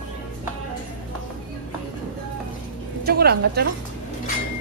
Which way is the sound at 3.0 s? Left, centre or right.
Right.